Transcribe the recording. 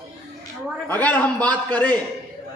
अगर हम बात करें।